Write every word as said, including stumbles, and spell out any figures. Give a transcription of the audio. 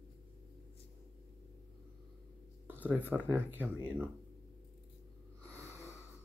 Potrei farne anche a meno.